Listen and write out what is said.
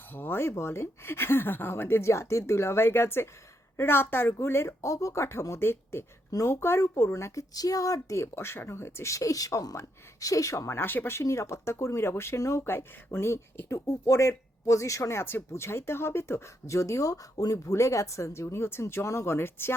হয় বলেন? আমাদের জাতির দুলাভাই গেছে রাতারগুলের অবকাঠামো দেখতে, নৌকার উপর ওনাকে চেয়ার দিয়ে বসানো হয়েছে। সেই সম্মান, সেই সম্মান। আশেপাশে নিরাপত্তা কর্মীরা বসে নৌকায়, উনি একটু উপরের পজিশনে আছে, বুঝাইতে হবে তো। যদিও উনি ভুলে গেছেন যে উনি হচ্ছেন জনগণের।